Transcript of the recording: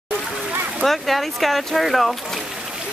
Look, Daddy's got a turtle.